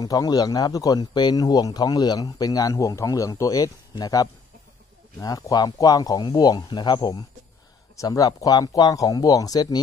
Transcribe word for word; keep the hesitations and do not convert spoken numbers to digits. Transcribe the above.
ทองเหลืองนะครับทุกคนเป็นห่วงทองเหลืองเป็นงานห่วงทองเหลืองตัว S นะครับ นะความกว้างของบ่วงนะครับผม สำหรับความกว้างของบ่วงเซตนี้